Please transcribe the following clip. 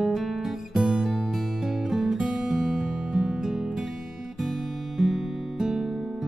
(no speech)